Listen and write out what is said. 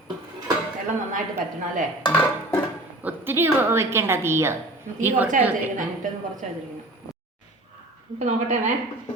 വെള്ളം നന്നായിട്ട് പറ്റണം അല്ലേ? ഒത്തിരി വെക്കണ്ട തീയ. തീ കുറച്ചാ വെച്ചിരിക്കുന്നത്, ഏറ്റവും കുറച്ചാ വെച്ചിരിക്കുന്നത്. ഇപ്പൊ നോക്കട്ടെ മേ.